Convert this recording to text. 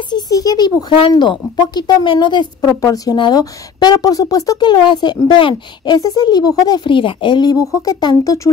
Sí sigue dibujando, un poquito menos desproporcionado, pero por supuesto que lo hace. Vean, este es el dibujo de Frida, el dibujo que tanto chulo.